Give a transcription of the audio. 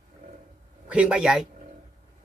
Khiêng bà về.